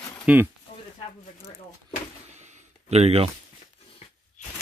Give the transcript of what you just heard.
Over the top of a griddle. There you go.